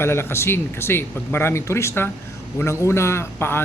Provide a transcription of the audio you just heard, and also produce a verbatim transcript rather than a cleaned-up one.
Palalakasin kasi pag maraming turista, unang-una, paano